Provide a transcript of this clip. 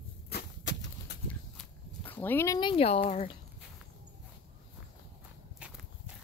Cleaning the yard.